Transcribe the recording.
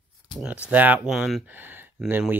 That's that one. And then we